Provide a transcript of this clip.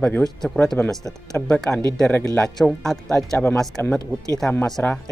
አካባቢዎች ትኩረት በመስጠት ጥበቃ እንዲደረግላቸው አቅጣጫ በማስቀመጥ ውጤታማ ስራ።